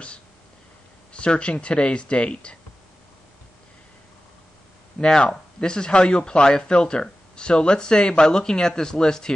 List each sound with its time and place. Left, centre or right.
1.1 s speech: left
5.0 s speech: centre